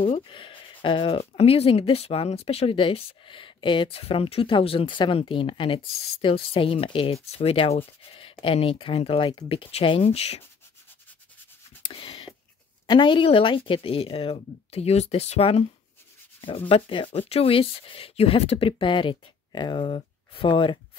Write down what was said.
I'm using this one, especially this. It's from 2017 and it's still same. It's without any kind of like big change. And I really like it to use this one. But the truth is, you have to prepare it for